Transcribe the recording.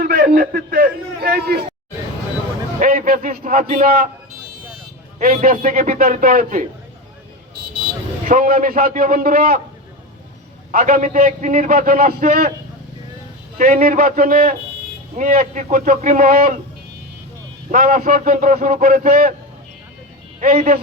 ভাইয়ের নেতৃত্বে এই ফ্যাসিস্ট হাসিনা এই দেশ থেকে বিতাড়িত হয়েছে। সংগ্রামী সাথী বন্ধুরা, আগামীতে একটি নির্বাচন আসছে। সেই নির্বাচনে নিয়ে একটি কুচক্রী মহল নানা ষড়যন্ত্র শুরু করেছে। এই দেশে।